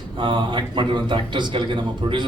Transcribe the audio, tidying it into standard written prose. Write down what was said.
Act ಮಾಡಿರುವಂಥ ಆ್ಯಕ್ಟರ್ಸ್ಗಳಿಗೆ, ನಮ್ಮ producer.